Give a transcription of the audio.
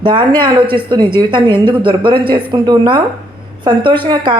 దాన్నే ఆలోచిస్తూ నీ జీవితాన్ని ఎందుకు దుర్భరం చేసుకుంటూ ఉన్నావు? సంతోషంగా.